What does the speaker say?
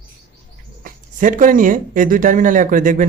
Set করে নিয়ে এই দুই টার্মিনালে এক করে দেখবেন।